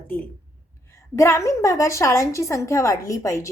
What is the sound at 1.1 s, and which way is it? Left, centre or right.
A woman's voice, left.